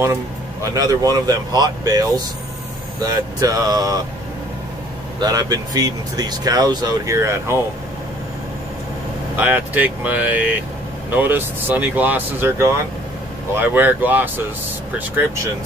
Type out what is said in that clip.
Another one of them hot bales that I've been feeding to these cows out here at home. I have to take my, notice the sunny glasses are gone. Well, I wear glasses, prescription,